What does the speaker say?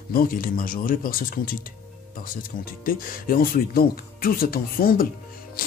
Donc il est majoré par cette quantité. Par cette quantité. Et ensuite, donc, tout cet ensemble.